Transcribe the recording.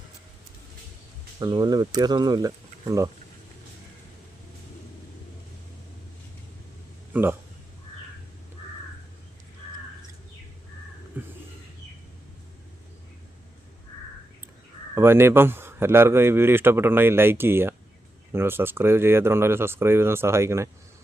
നൂലിന് വ്യത്യാസമൊന്നുമില്ല. ഉണ്ടോ? ഉണ്ടോ? അപ്പോൾ ഇനിയിപ്പം എല്ലാവർക്കും ഈ വീഡിയോ ഇഷ്ടപ്പെട്ടിട്ടുണ്ടെങ്കിൽ ലൈക്ക് ചെയ്യുക. നിങ്ങൾ സബ്സ്ക്രൈബ് ചെയ്യാത്തതുണ്ടെങ്കിൽ സബ്സ്ക്രൈബ് ചെയ്ത് സഹായിക്കണേ.